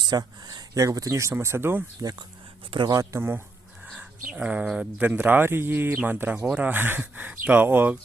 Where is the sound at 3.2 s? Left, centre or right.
Right.